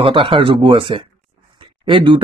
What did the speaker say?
হতাশাৰ যুগো আছে। এই দুটা।